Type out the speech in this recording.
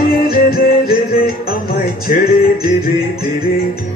রে রে রে রে আমায় ছেড়ে দে রে দে রে।